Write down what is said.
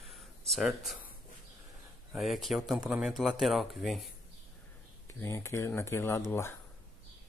Certo? Aí aqui é o tamponamento lateral que vem aqui naquele lado lá.